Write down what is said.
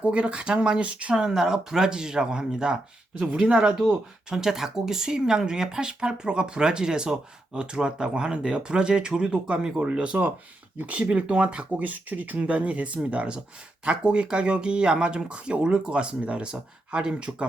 닭고기를 가장 많이 수출하는 나라가 브라질이라고 합니다. 그래서 우리나라도 전체 닭고기 수입량 중에 88%가 브라질에서 들어왔다고 하는데요. 브라질의 조류 독감이 걸려서 60일 동안 닭고기 수출이 중단이 됐습니다. 그래서 닭고기 가격이 아마 좀 크게 오를 것 같습니다. 그래서 하림 주가.